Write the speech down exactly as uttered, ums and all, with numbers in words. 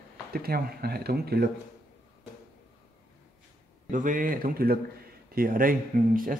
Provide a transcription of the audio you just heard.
Tiếp theo là hệ thống thủy lực. Đối với hệ thống thủy lực thì ở đây mình sẽ.